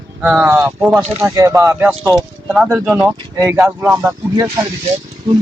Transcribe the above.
প্রবাসে থাকে বা ব্যস্ত, তাদের জন্য এই গাছগুলো আমরা কুরিয়ার সার্ভিসে।